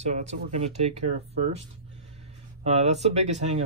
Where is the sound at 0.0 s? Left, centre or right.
Right.